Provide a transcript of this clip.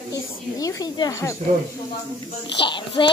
Esse livro. Quer ver?